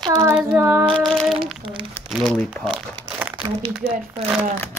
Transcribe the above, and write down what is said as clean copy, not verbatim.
Charizard. Lillipup. Might be good for.